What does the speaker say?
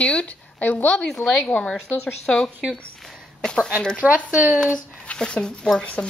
Cute. I love these leg warmers. Those are so cute, like for underdresses or some